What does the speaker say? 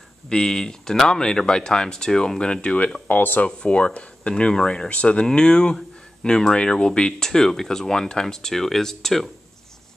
The denominator by times 2, I'm going to do it also for the numerator. So the new numerator will be 2 because 1 times 2 is 2.